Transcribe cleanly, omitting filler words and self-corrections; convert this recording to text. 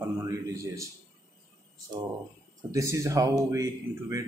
Pulmonary disease. So this is how we intubate.